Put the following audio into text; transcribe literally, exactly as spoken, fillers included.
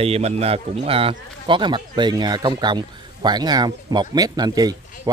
Thì mình cũng có cái mặt tiền công cộng khoảng một mét nè anh chị.